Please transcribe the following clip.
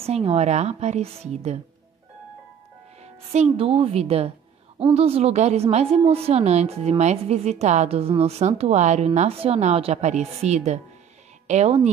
Senhora Aparecida. Sem dúvida, um dos lugares mais emocionantes e mais visitados no Santuário Nacional de Aparecida é o